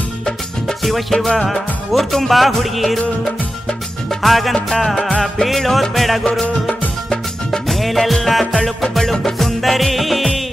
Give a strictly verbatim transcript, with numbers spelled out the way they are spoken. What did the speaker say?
ಶಿವ ಶಿವ ಊರ್ ತುಂಬಾ ಹುಡುಗೀರು, ಹಾಗಂತ ಬೀಳೋದ್ ಬೇಡ ಗುರು. ಮೇಲೆಲ್ಲ ತಳುಕು ಬಳುಕು ಸುಂದರಿ.